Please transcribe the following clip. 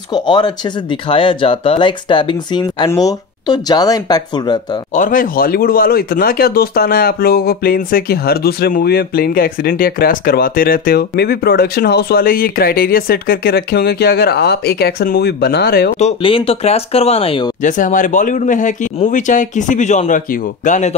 को और अच्छे से दिखाया जाता, like stabbing scene and more, तो ज्यादा इंपैक्टफुल रहता। और भाई हॉलीवुड वालों इतना क्या दोस्ताना है आप लोगों को प्लेन से कि हर दूसरे मूवी में प्लेन का एक्सीडेंट या क्रैश करवाते रहते हो। May be production house वाले ये क्राइटेरिया सेट करके रखे होंगे कि अगर आप एक एक्शन मूवी बना रहे हो तो प्लेन तो क्रैश करवाना ही हो। जैसे हमारे बॉलीवुड में है कि मूवी चाहे किसी भी जॉनरा की हो, गाने तो।